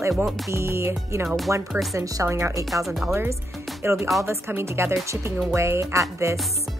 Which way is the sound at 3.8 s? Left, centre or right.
Right.